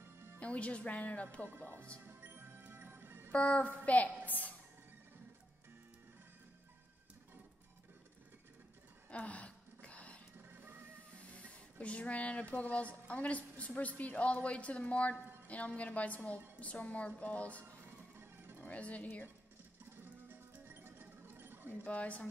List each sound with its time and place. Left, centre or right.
0.0 s music: right
0.4 s a woman's voice: left
2.0 s music: right
3.3 s a woman's voice: left
4.3 s music: left
9.1 s gasp: left
10.5 s music: right
11.1 s a woman's voice: left
17.6 s music: right
18.7 s a woman's voice: left
19.8 s music: right
21.8 s a woman's voice: left